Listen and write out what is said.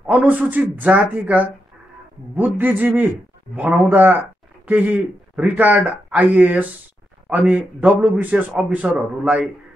अनुसूचित जातिका बुद्धिजीवी भनाउँदा केही रिटायर्ड आइएएस अनि डब्लुबिसिएस अफिसरहरूलाई।